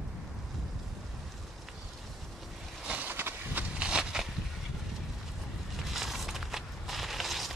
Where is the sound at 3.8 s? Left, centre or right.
Centre.